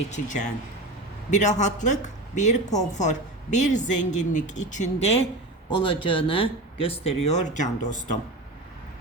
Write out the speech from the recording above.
Geçeceğin bir rahatlık, bir konfor, bir zenginlik içinde olacağını gösteriyor can dostum.